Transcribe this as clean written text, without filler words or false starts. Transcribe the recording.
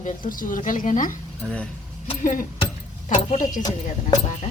వెళ్తూ చూడగలిగానా? అదే. తలపోటు వచ్చేసింది కదా నాకు బాగా.